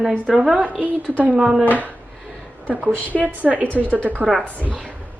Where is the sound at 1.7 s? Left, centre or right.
Right.